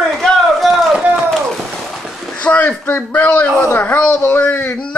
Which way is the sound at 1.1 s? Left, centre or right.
Centre.